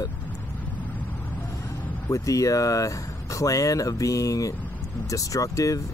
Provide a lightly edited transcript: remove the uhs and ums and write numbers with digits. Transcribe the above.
With the plan of being destructive.